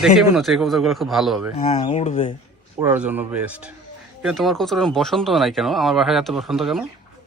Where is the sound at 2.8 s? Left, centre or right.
Centre.